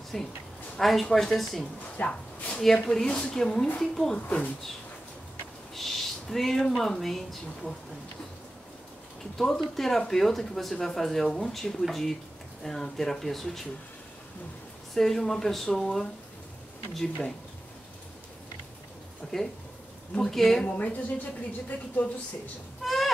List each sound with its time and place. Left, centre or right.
0.1 s speech: centre
2.0 s speech: left
2.6 s speech: centre
3.1 s speech: centre
4.3 s speech: left
5.8 s a sound: centre
6.8 s speech: centre
9.4 s speech: centre
15.0 s speech: centre
19.3 s speech: centre
20.8 s speech: left
22.8 s a sound: centre